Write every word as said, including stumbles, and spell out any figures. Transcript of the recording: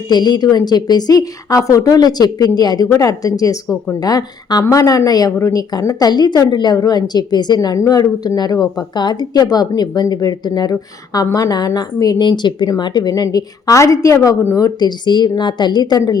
తెలీదు అని చెప్పేసి ఆ ఫోటోలో చెప్పింది. అది కూడా అర్థం చేసుకోకుండా అమ్మా నాన్న ఎవరు, నీ కన్న తల్లిదండ్రులు ఎవరు అని చెప్పేసి నన్ను అడుగుతున్నారు. ఒక పక్క ఆదిత్య బాబుని ఇబ్బంది పెడుతున్నారు. అమ్మ నాన్న, మీ నేను చెప్పిన మాట వినండి. ఆదిత్య బాబు నోరు తెరిచి నా తల్లిదండ్రులు.